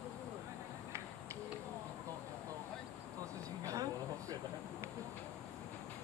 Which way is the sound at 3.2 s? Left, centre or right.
Right.